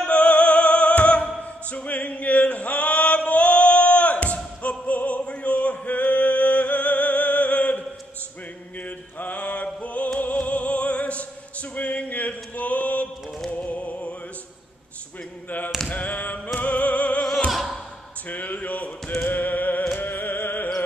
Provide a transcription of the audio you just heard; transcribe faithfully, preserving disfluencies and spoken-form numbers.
Swing it high, boys, up over your head. Swing it high, boys, swing it low, boys. Swing that hammer till you're dead.